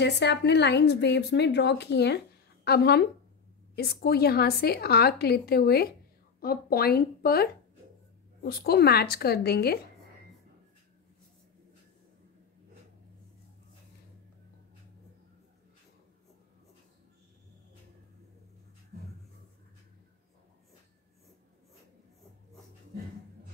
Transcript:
जैसे आपने lines waves में ड्रॉ की हैं, अब हम इसको यहाँ से आर्क लेते हुए और पॉइंट पर उसको मैच कर देंगे।